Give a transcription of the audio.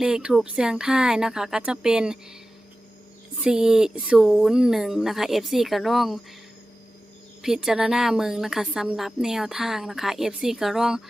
เลขธูปเสี่ยงทายนะคะ ก็จะเป็น 401 นะคะ FC ก็ลองพิจารณาเมืองนะคะสำหรับแนวทางนะคะ FC ก็ลอง